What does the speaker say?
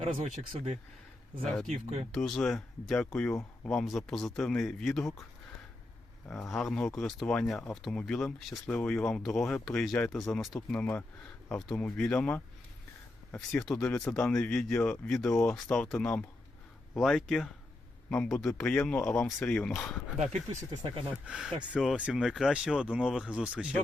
Разочок сюди за автівкою. Дуже дякую вам за позитивний відгук. Гарного користування автомобілем. Щасливої вам дороги. Приїжджайте за наступними автомобілями. Всі, хто дивиться дане відео, ставте нам лайки. Нам буде приємно, а вам все рівно. Да, підписуйтесь на канал. Так. Всього всім найкращого, до нових зустрічей. До.